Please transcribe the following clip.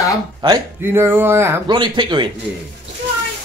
Hey? Do you know who I am? Ronnie Pickering. Yeah.